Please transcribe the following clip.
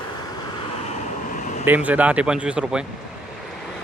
डेमसे 10 ते 25 रुपये.